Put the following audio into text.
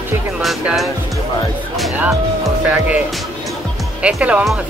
Chicken breast, guys. Yeah. O sea que este lo vamos a